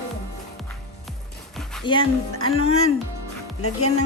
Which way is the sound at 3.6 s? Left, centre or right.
Left.